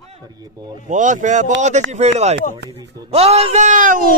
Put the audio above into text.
पर ये बॉल बहुत अच्छी फील्ड भाई।